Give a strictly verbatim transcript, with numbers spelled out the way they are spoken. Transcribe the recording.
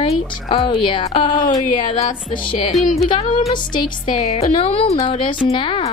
Right? Oh yeah. Oh yeah, that's the shit. We, we got a little mistakes there, but no one will notice. Now,